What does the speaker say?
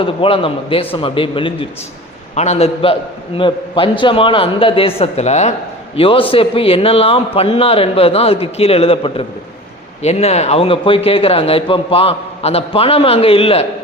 போல் அந்த தேசம் அப்படியே மெலிஞ்சிருச்சு. ஆனால் அந்த பஞ்சமான அந்த தேசத்தில் யோசேப்பு என்னெல்லாம் பண்ணார் என்பது தான் அதுக்கு கீழே எழுதப்பட்டிருக்குது. என்ன அவங்க போய் கேட்குறாங்க, இப்போ அந்த பணம் அங்கே இல்லை.